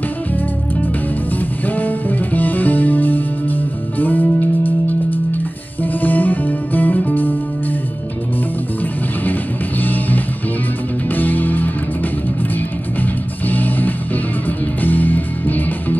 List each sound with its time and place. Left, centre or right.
1.8 s music: left
9.8 s music: left
13.5 s music: left